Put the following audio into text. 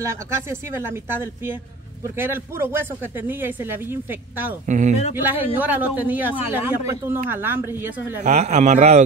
Casi así ve la mitad del pie, porque era el puro hueso que tenía y se le había infectado. Y la señora lo tenía así, le había puesto unos alambres y eso se le había amarrado.